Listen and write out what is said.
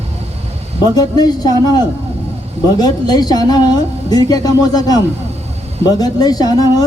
भगत नाही शाना ह, भगत लय शाना ह, दिरक्या कामाचा काम. भगत लय शाना ह.